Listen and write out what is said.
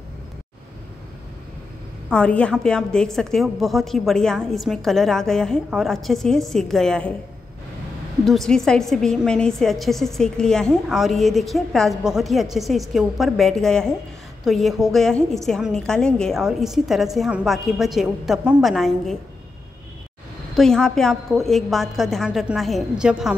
और यहाँ पे आप देख सकते हो बहुत ही बढ़िया इसमें कलर आ गया है और अच्छे से ये सीख गया है। दूसरी साइड से भी मैंने इसे अच्छे से सेक लिया है और ये देखिए प्याज बहुत ही अच्छे से इसके ऊपर बैठ गया है। तो ये हो गया है, इसे हम निकालेंगे और इसी तरह से हम बाकी बचे उत्तपम बनाएंगे। तो यहाँ पे आपको एक बात का ध्यान रखना है, जब हम